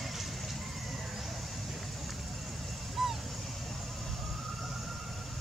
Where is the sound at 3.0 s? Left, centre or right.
Centre.